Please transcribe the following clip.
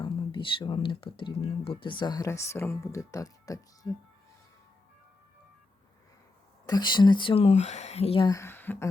Більше вам не потрібно бути з агресором, буде так і так є. Так що на цьому я.